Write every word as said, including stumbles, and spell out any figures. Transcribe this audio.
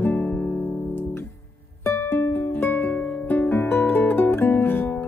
(no speech)